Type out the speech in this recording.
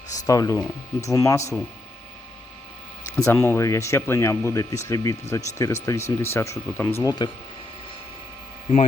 Ставлю двомасу. Замовив я щеплення, буде після обід за 480, що то там злотих. І маю.